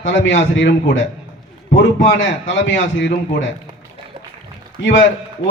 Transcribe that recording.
தலைமை ஆசிரியரும் கூட, பொறுப்பான தலைமை ஆசிரியரும் கூட. இவர்.